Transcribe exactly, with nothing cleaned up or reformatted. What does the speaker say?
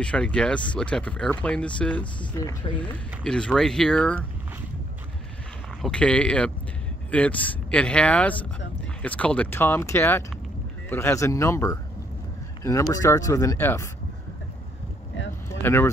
You try to guess what type of airplane this is? Is it a trainer? It is right here. Okay, it, it's it has, it's called a Tomcat, but it has a number. And the number starts with an F. F. And there was